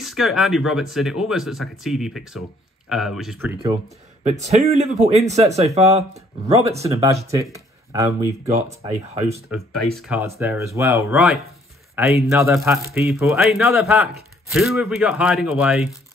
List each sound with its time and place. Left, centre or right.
0.0 s speech: centre
4.2 s speech: right
8.5 s speech: right
9.5 s speech: centre